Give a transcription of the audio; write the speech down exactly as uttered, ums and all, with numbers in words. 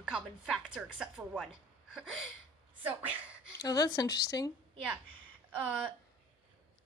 Common factor except for one. So, Oh, that's interesting. Yeah. Uh,